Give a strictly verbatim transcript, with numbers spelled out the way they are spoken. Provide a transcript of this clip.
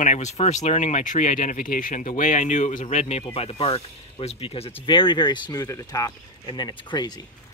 When I was first learning my tree identification, the way I knew it was a red maple by the bark was because it's very, very smooth at the top, and then it's crazy.